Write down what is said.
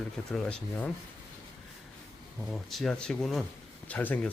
이렇게 들어가시면 지하치고는 잘생겼어요.